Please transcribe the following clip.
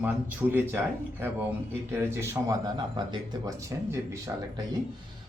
ঝুলে যায় এবং এটার যে সমাধান আপনারা দেখতে পাচ্ছেন যে বিশাল একটা।